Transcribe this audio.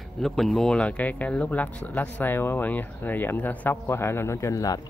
Lúc mình mua là cái lúc last sale các bạn nha, là giảm giá sốc có thể là nó chênh lệch.